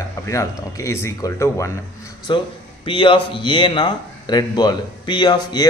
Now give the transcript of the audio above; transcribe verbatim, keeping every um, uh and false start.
அப்படின்னு அர்த்தம். Okay, is equal to one. So P of ஏனா red ball, P of A.